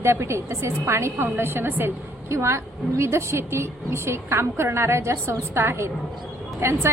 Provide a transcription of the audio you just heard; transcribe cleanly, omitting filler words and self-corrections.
विद्यापीठे तसेच पाणी फाउंडेशन असेल किंवा विविध शेतीविषयी काम करणाऱ्या ज्या संस्था आहेत त्यांचा.